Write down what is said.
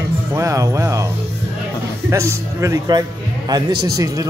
Wow, wow. That's really great. And this is his little